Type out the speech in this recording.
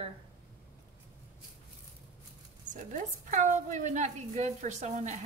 So this probably would not be good for someone that